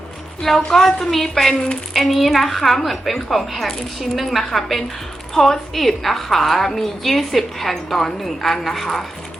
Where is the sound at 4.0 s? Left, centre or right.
Centre.